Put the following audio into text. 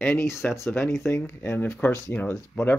Any sets of anything, and of course, you know, whatever.